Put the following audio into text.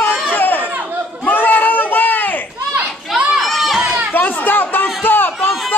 Move out of the way! Don't stop, don't stop, don't stop!